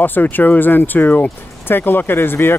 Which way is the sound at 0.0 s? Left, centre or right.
Left.